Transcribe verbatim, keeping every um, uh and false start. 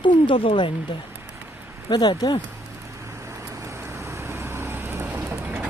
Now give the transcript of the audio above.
Punto dolente. Vedete?